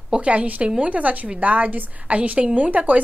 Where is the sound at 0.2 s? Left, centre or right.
Right.